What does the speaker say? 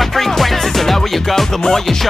Frequencies, the lower you go, the more you show.